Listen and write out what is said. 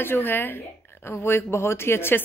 जो है वो एक बहुत ही अच्छे।